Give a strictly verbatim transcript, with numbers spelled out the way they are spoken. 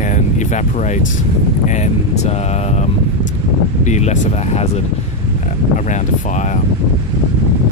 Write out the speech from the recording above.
Can evaporate and um, be less of a hazard around a fire.